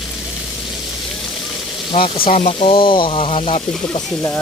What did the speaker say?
Mga kasama ko, hahanapin ko pa sila.